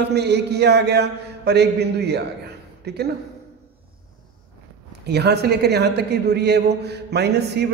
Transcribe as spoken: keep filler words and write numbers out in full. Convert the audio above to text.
में एक ये आ गया और एक बिंदु ये आ गया, ठीक है ना। यहाँ से लेकर यहाँ तक की दूरी है वो माइनस सी।